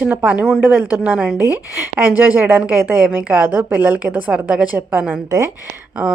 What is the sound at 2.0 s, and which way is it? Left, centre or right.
A woman's voice, right.